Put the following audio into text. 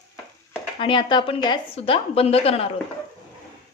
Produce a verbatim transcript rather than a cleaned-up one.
आणि आता आपण गॅससुद्धा बंद करणार आहोत.